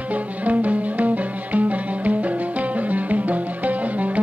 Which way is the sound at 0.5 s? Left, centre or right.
Right.